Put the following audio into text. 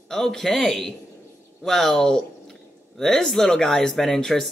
Okay. Well, this little guy has been interesting.